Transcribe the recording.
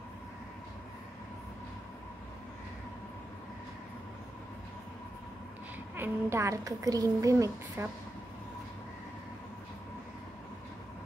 And dark green भी mix up.